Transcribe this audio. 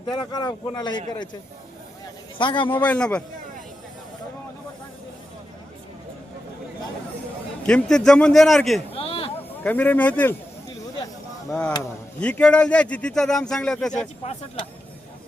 त्याला करा, कोणाला हे करायचं सांगा मोबाईल नंबर. किमतीत जमून देणार की कमी रमी होतील? बरं, ही केवढ्याला द्यायची? तिचा दाम सांगल्या तसं. 65ला.